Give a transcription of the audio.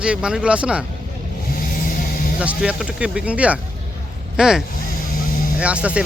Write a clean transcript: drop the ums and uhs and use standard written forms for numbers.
যে মানুষগুলো আছে না, জাস্ট এতটুকু ব্রেকিং দিয়া, হ্যাঁ, আস্তে আস্তে।